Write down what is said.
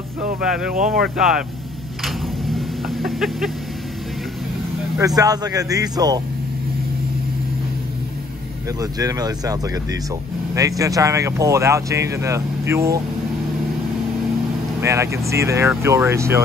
So bad. One more time. It sounds like a diesel. It legitimately sounds like a diesel. Nate's going to try and make a pull without changing the fuel. Man, I can see the air fuel ratio.